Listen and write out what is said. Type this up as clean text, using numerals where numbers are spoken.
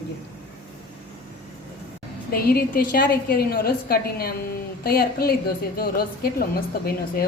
એટલે એ રીતે સારી કેરીનો રસ કાઢીને આમ તૈયાર કરી લીધો છે. જો રસ કેટલો મસ્ત બન્યો છે.